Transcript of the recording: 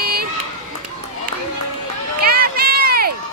Kathy!